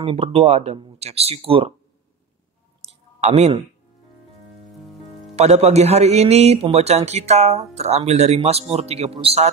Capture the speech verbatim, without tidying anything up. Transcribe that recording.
Kami berdoa dan mengucap syukur. Amin. Pada pagi hari ini pembacaan kita terambil dari Mazmur tiga puluh satu.